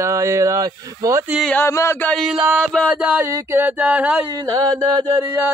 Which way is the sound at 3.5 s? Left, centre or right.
Right.